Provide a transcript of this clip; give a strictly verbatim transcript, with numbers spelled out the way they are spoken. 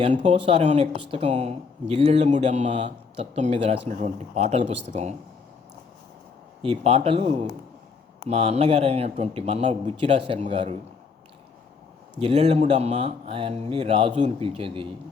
అనుభవసారం అనే పుస్తకం జిల్లెళ్ళమూడి అమ్మ తత్వం మీద రాసినటువంటి పాటల పుస్తకం. ఈ పాటలు మా అన్నగారు అయినటువంటి మన్నవ బుచ్చిరాజ్ శర్మ గారు జిల్లెళ్ళమూడి అమ్మ ఆయన్ని రాజు అని పిలిచేది.